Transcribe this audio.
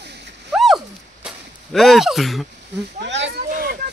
এই তো।